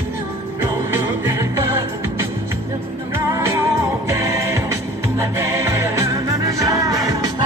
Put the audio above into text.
Don't look any further. No.